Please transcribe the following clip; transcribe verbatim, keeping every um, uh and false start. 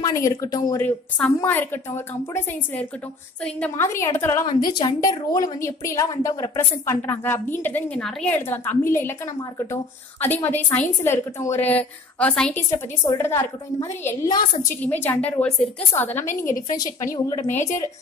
இருக்கட்டும், ஒரு சம்மா இருக்கட்டும், ஒரு கம்ப்யூட்டர் சயின்ஸ்ல இருக்கட்டும், ஸோ இந்த மாதிரி இடத்துலலாம் வந்து ஜெண்டர் ரோலை வந்து எப்படிலாம் வந்து அவங்க ரெப்ரசென்ட் பண்றாங்க அப்படின்றத நீங்க நிறைய எழுதலாம். தமிழ்ல இலக்கணமா இருக்கட்டும், அதே மாதிரி சயின்ஸ்ல இருக்கட்டும், ஒரு சயின்டிஸ்ட்டை பத்தி சொல்றதா இருக்கட்டும், இந்த மாதிரி எல்லா சப்ஜெக்ட்லயுமே ஜெண்டர் ரோல்ஸ் இருக்கு. ஸோ அதெல்லாமே நீங்க டிஃப்ரென்ஷியேட் பண்ணி உங்களோட மேஜர்.